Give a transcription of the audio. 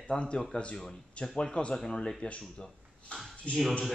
Tante occasioni, c'è qualcosa che non le è piaciuto? Sì, l'ho già